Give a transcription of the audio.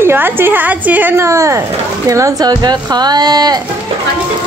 Yuav dab tsi hab dab tsi hab no, niam laus Ntxhuav nkawd qhov.